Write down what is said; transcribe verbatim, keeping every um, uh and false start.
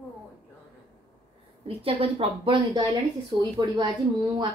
ରିଚାକୁ ଆଜି ପ୍ରବଳ ନିଦ ଆଇଲାଣି, ସେ ଶୋଇ ପଡ଼ିବ ଆଜି। ମୁଁ।